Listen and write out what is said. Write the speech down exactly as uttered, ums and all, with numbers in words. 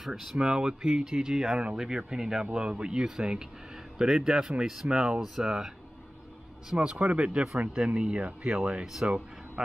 Smell with P E T G. I don't know, leave your opinion down below what you think, but it definitely smells uh, smells quite a bit different than the uh, P L A. So.